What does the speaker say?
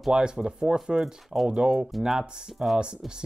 Applies for the forefoot, although not